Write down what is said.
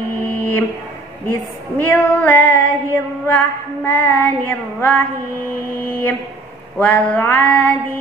Bismillahirrahmanirrahim. Wal.